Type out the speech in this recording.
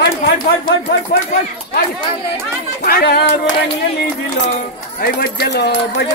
రంగ నీదిలో అయోధ్యలో.